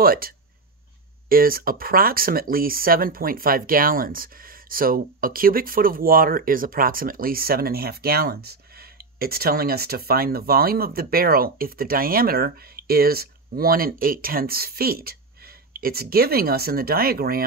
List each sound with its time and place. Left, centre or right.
0.0 s speech: right
1.3 s speech: right